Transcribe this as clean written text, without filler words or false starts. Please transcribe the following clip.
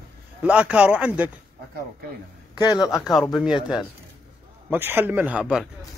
ال à carreaux عندك؟ À carreaux كاينه. كاين ال à carreaux ب 100,000، ماكش حل منها برك.